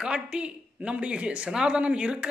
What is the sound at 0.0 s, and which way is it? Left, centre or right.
Speech, centre.